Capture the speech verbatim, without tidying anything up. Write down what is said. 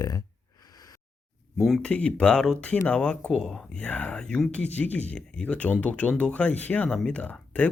뭉티기 바로 티 나왔고, 야, 윤기 지기지. 이거 쫀득쫀득하기 희한합니다.